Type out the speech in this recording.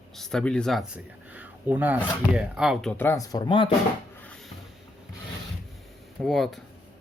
Стабілізація. У нас є автотрансформатор. Вот.